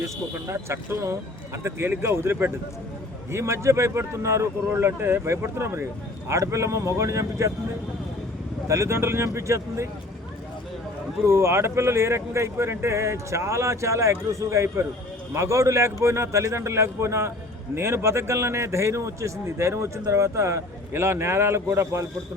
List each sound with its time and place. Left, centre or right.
0.0 s a man's voice: right
4.7 s a man's voice: right
8.6 s speech: right
11.3 s a man's voice: right